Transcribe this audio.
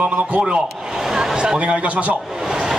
浜のコールをお願いいたしましょう。